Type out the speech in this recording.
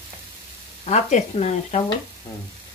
Of చేస్తున్నాను stove.